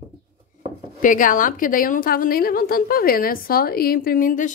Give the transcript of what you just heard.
pegar lá, porque daí eu não tava nem levantando pra ver, né? Só ia imprimindo e deixando.